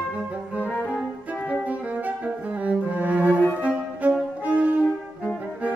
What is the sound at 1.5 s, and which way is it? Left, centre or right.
Bowed string instrument, right.